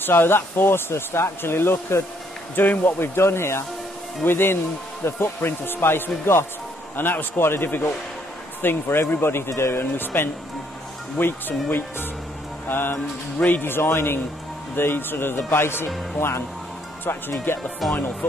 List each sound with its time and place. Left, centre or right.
0.0 s speech: left
2.5 s speech: left
3.2 s speech: left
12.6 s speech: left
17.5 s speech: left